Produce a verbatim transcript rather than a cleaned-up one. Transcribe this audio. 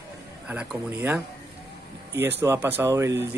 A la comunidad. Y esto ha pasado el